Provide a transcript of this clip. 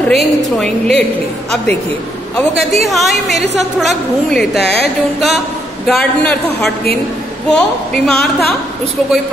Ring throwing lately. अब देखिए, अब वो कहती है हाँ ये मेरे साथ थोड़ा घूम लेता है। जो उनका गार्डनर था हॉटकिन, वो बीमार था, उसको कोई